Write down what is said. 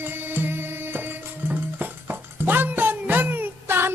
ಬಂದ ನಿಂತ.